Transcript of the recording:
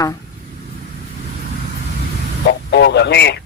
หกคู่ก็มี